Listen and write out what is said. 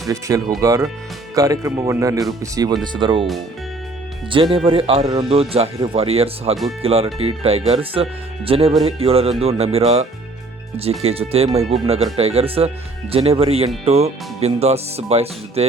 ಶ್ರೀಶೈಲ್ ಹೂಗಾರ್ ಕಾರ್ಯಕ್ರಮವನ್ನು ನಿರೂಪಿಸಿ ವಂದಿಸಿದರು. ಜನವರಿ 6ರಂದು ಜಾಹಿರ್ ವಾರಿಯರ್ಸ್ ಹಾಗೂ ಕಿಲಾರಟಿ ಟೈಗರ್ಸ್, ಜನವರಿ 7ರಂದು ನಮೀರಾ ಜಿಕೆ ಜೊತೆ ಮೆಹಬೂಬ್ ನಗರ್ ಟೈಗರ್ಸ್, ಜನವರಿ 8 ಬಿಂದಾಸ್ ಬಾಯ್ಸ್ ಜೊತೆ.